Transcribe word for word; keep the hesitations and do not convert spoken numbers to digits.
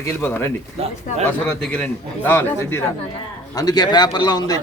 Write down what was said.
వెళ్ళిపోదాం రండి, బసవరాజు దగ్గర రండి, రావాలి రెడ్డి రా. అందుకే పేపర్లో ఉంది.